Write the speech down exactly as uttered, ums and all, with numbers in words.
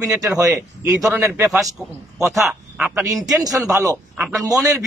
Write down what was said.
ক্যাবিনেটের হয়ে এই ধরনের বেফাস কথা, আপনার ইন্টেনশন ভালো, আপনার মনের।